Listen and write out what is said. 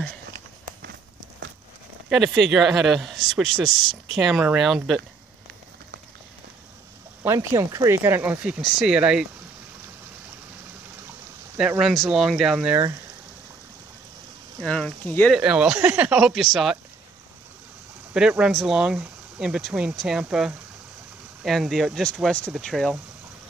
Got to figure out how to switch this camera around, but Limekiln Creek, I don't know if you can see it. That runs along down there. Can you get it? Oh well, I hope you saw it. But it runs along in between Tampa and the just west of the trail.